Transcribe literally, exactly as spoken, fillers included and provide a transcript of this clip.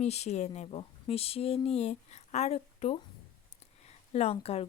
মিশিয়ে নেব। মিশিয়ে নিয়ে আর একটু লঙ্কার।